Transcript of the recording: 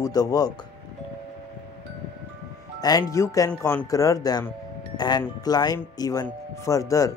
The work. And you can conquer them and climb even further.